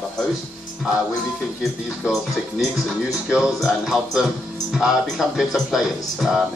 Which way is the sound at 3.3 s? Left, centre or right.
Centre.